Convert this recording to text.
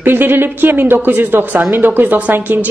Bildirilib ki, 1990-1992-ci.